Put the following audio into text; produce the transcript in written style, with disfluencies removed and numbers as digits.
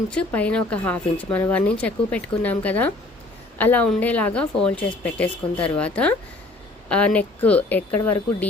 Inch పైన ఒక half inch, మనం 1 ఇంచ్ ఎక్కువ పెట్టుకున్నాం కదా, అలా ఉండేలాగా ఫోల్డ్ చేసి పెట్టేసుకున్న తర్వాత నెక్ ఎక్కడి వరకు.